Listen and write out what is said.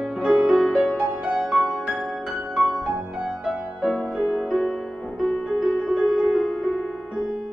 (no speech)